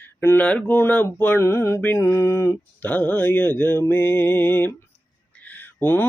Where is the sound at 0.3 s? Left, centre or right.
Centre; by 1.8 s left.